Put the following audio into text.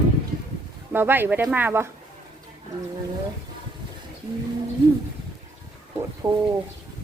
บ่ใบบ่ได้มาบ่ เออ โพดโพ.